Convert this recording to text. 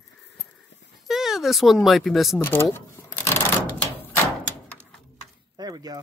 Yeah, this one might be missing the bolt. There we go.